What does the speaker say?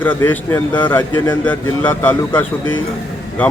દેશની અંદર, રાજ્યની અંદર, જિલ્લા, તાલુકા સુધી.